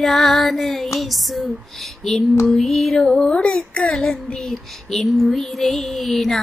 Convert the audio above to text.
உயிரான இயேசு என் உயிரோடு கலந்தீர், என் உயிரே.